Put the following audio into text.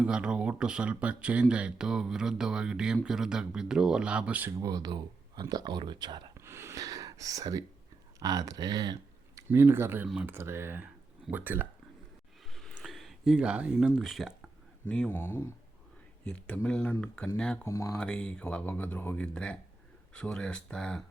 ಮೀನುಗಾರರ ಓಟು ಸ್ವಲ್ಪ ಚೇಂಜ್ ಆಯಿತು, ವಿರುದ್ಧವಾಗಿ DMK ವಿರುದ್ಧ ಬಿದ್ದರೂ ಲಾಭ ಸಿಗ್ಬೋದು ಅಂತ ಅವ್ರ ವಿಚಾರ. ಸರಿ, ಆದರೆ ಮೀನುಗಾರರು ಏನು ಮಾಡ್ತಾರೆ ಗೊತ್ತಿಲ್ಲ. ಈಗ ಇನ್ನೊಂದು ವಿಷಯ, ನೀವು ಈ ತಮಿಳ್ನಾಡು ಕನ್ಯಾಕುಮಾರಿಗೆ ಯಾವಾಗಾದರೂ ಹೋಗಿದ್ದರೆ ಸೂರ್ಯಾಸ್ತ.